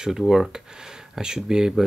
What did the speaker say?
Should work. I should be able